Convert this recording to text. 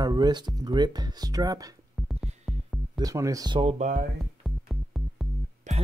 Wrist grip strap. This one is sold by